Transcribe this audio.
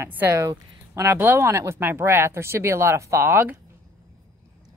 So when I blow on it with my breath, there should be a lot of fog.